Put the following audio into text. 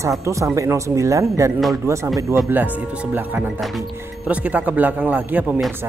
1 sampai 09 dan 02 sampai 12 itu sebelah kanan tadi. Terus kita ke belakang lagi ya pemirsa.